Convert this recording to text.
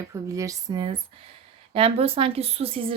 Yapabilirsiniz. Yani böyle sanki su sizi